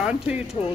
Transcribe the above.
Tonto.